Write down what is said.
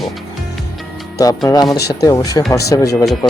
তো আপনারা আমাদের সাথে অবশ্যই হোয়াটসঅ্যাপে যোগাযোগ।